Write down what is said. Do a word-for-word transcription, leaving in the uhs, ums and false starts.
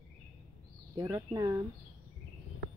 เดี๋ยวรดน้ำ